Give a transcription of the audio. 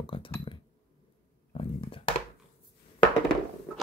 똑같은 한글 아닙니다.